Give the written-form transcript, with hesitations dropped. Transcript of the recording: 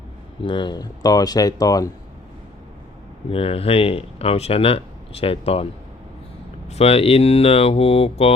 นะต่อชัยฏอน นะให้เอาชนะชัยฏอน ฟะอินนะฮูก